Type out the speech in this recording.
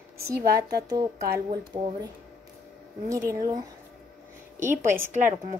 Sí va, está todo calvo el pobre. Mírenlo. Y pues claro, como